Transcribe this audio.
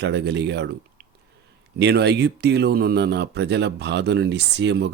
మాట్లాడగలిగాడు. నేను ఐగుప్తీలోనున్న నా ప్రజల బాధను నిశ్చయముగా.